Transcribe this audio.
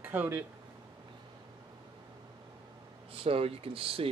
Coat it so you can see.